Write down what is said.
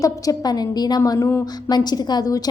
తప్పు చెప్పానండి? నా మను మంచిది కాదు.